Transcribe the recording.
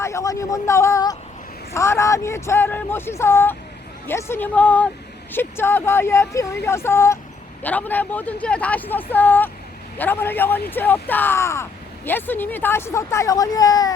영원히 못 나와. 사람이 죄를 못 씻어. 예수님은 십자가에 피 흘려서 여러분의 모든 죄 다 씻었어. 여러분을 영원히 죄 없다. 예수님이 다 씻었다. 영원히.